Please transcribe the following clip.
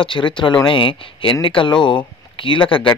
చరిత్రలోనే ఎన్నికల్లో కీలక.